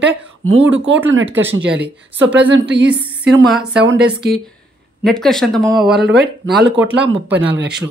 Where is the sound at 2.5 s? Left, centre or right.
Right.